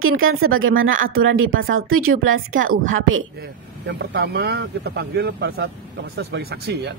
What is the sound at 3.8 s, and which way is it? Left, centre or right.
A woman's voice, right.